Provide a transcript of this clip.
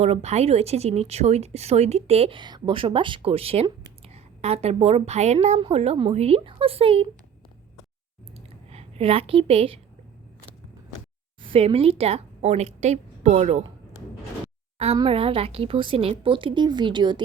বড় ভাই রয়েছে যিনি সৌদিতে বসবাস করছেন। আর তার বড় ভাইয়ের নাম হলো মহিরিন হোসেন। রাকিবের ফ্যামিলিটা অনেকটাই বড়। আমরা রাকিব হোসেনের প্রতিটি ভিডিওতে।